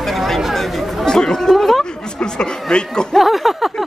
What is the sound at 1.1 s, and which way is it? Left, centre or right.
Chatter, centre.